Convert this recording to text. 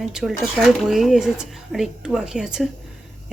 ঝোলটা প্রায় হয়েই এসেছে, আর একটু বাকি আছে।